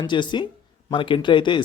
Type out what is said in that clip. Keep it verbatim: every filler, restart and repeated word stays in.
చేసి మనకి ఎంట్రీ అయితే.